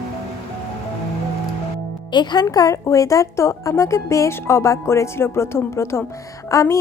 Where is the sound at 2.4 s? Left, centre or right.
Left.